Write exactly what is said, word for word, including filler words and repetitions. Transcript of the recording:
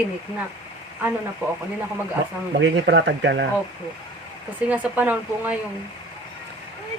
Na ano na po ako, hindi na ako mag-aasang. Magiging panatag ka na. Opo. Kasi nga sa panahon po ngayon,